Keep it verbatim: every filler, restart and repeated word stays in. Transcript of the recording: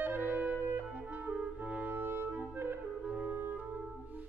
(no speech)